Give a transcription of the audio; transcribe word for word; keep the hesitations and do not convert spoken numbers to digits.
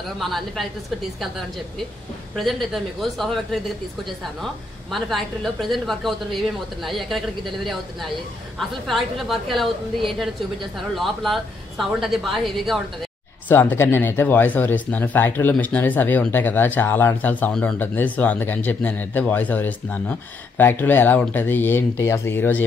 మన అన్ని ఫ్యాక్టరీస్ కూడా తీసుకెళ్తారని చెప్పి ప్రజెంట్ అయితే మీకు సోఫా ఫ్యాక్టరీ దగ్గర తీసుకొచ్చేసాను. మన ఫ్యాక్టరీలో ప్రజెంట్ వర్క్ అవుతున్నవి ఏమేమి అవుతున్నాయి, ఎక్కడెక్కడికి డెలివరీ అవుతున్నాయి, అసలు ఫ్యాక్టరీలో వర్క్ ఎలా అవుతుంది ఏంటంటే చూపించేస్తాను. లోపల సౌండ్ అది బాగా హెవీగా ఉంటుంది. సో అందుకని నేనైతే వాయిస్ ఓవర్ ఇస్తున్నాను. ఫ్యాక్టరీలో మిషనరీస్ అవి ఉంటాయి కదా, చాలా అంటే చాలా సౌండ్ ఉంటుంది. సో అందుకని చెప్పి నేనైతే వాయిస్ ఓవర్ ఇస్తున్నాను. ఫ్యాక్టరీలో ఎలా ఉంటుంది ఏంటి అసలు ఈరోజు.